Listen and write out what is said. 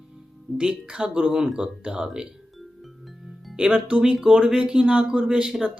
দীক্ষা গ্রহণ করতে হবে। এবার তুমি করবে কি না করবে সেটা।